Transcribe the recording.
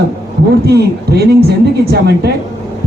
పూర్తి ట్రైనింగ్స్ ఎందుకు ఇచ్చామంటే.